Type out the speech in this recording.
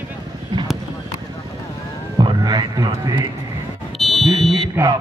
और राइट से free hit का।